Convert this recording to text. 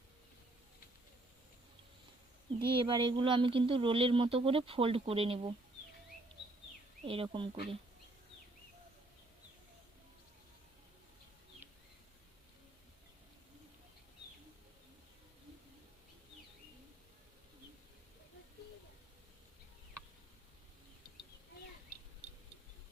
দিয়ে এবার এগুলো আমি কিন্তু রোলের মতো করে ফোল্ড করে নেব, এরকম করে।